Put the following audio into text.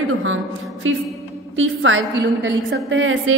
तो हम 55 किलोमीटर लिख सकते हैं ऐसे।